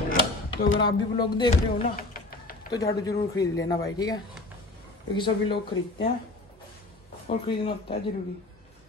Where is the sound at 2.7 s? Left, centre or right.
Centre.